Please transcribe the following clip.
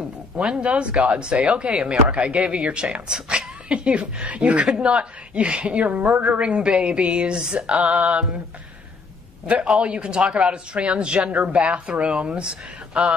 When does God say, okay, America, I gave you your chance? You could not, you're murdering babies. All you can talk about is transgender bathrooms.